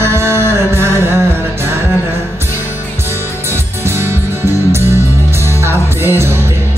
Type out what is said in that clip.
Na, na, na, na, na, na. I've been a bit.